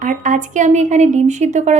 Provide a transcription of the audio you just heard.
আর আজকে আমি এখানে ডিম সিদ্ধ করার